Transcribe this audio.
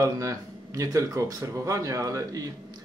Nie tylko obserwowanie, ale i